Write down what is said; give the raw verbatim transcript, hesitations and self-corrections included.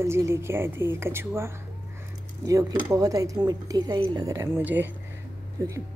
जी लेके आए थे ये कछुआ, जो कि बहुत I think मिट्टी का ही लग रहा है मुझे, क्योंकि।